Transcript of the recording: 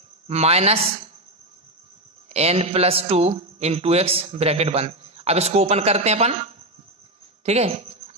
Minus n plus 2 into x bracket बंद। अब इसको ओपन करते हैं अपन, ठीक है।